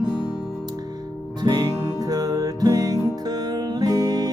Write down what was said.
Twinkle, twinkle,